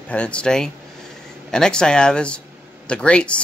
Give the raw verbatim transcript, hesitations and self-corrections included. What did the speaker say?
Independence Day. And next I have is The Great.